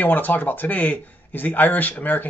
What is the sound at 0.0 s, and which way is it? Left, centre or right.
A man's voice, left.